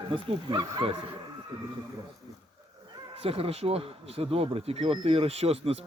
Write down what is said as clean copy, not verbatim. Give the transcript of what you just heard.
Наступний песик. Все хорошо, все добре, тільки от ти розчос не.